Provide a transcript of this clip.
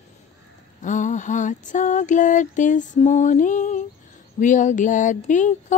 Our hearts are glad this morning. We are glad because.